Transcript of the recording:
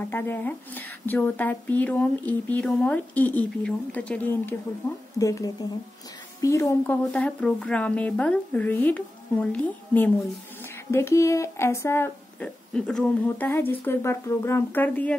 बांटा गया है, जो होता है PROM, EPROM और EEPROM। तो चलिए इनके फुल फॉर्म देख लेते हैं। PROM का होता है programmable read only memory. देखिए ये ऐसा रोम होता है जिसको एक बार प्रोग्राम कर दिया।